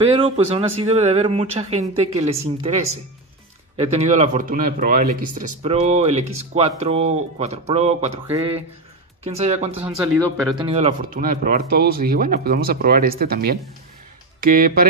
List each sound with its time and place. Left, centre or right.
0.0 s speech: centre